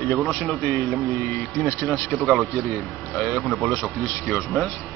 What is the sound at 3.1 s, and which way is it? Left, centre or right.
Speech, centre.